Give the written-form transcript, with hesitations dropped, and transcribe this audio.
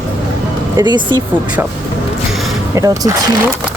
এদিকে sea food সব। এটা হচ্ছে ঝিনুক।